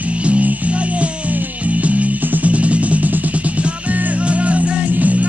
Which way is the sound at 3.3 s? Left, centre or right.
Right.